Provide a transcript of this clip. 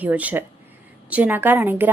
છે, જેના કારણે.